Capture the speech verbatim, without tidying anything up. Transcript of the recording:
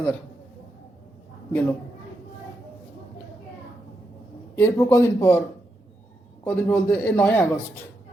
হাজার গেল। এরপর কদিন পর কদিন পর বলতে এই নয় আগস্ট।